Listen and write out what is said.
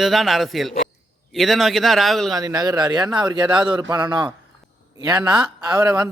இதுதான் அரசியல். இதை நோக்கி தான் ராகுல் காந்தி நகர்றார். ஏன்னா அவருக்கு ஏதாவது ஒரு பண்ணணும். ஏன்னா அவரை வந்து.